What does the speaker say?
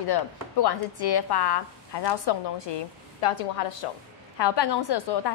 的，不管是接发还是要送东西，都要经过他的手。还有办公室的所有大。